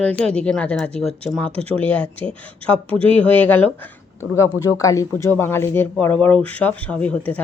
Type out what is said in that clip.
চলছে, ওইদিকে নাচানাচি করছে। মা তো চলে যাচ্ছে। সব পুজোই হয়ে গেল, দুর্গা পুজো, কালী পুজো, বাঙালিদের বড় বড় উৎসব সবই হতে থাকে।